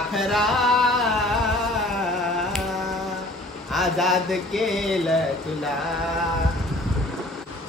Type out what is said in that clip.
खरा आजाद केलं तुला.